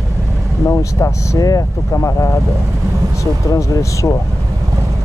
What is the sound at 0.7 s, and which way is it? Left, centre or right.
Speech, left.